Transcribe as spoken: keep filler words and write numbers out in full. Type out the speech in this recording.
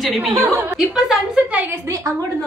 ഇപ്പൊ സൺസെറ്റ് ആയി ഗൈസ്. ദേ അങ്ങോട്ട്.